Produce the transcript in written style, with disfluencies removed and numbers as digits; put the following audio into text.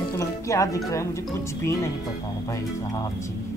तुम्हें क्या दिख रहा है मुझे कुछ भी नहीं पता है भाई साहब जी।